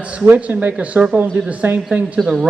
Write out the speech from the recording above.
Switch and make a circle and do the same thing to the right.